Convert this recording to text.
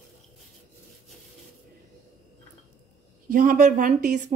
यहाँ पर 1 टीस्पून।